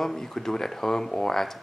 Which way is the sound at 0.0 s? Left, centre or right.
Centre.